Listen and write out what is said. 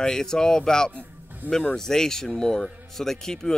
It's all about memorization more. So they keep you